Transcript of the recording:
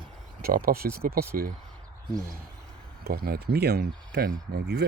Czapa, wszystko pasuje. No. Patrz, nawet miję ten, nogi.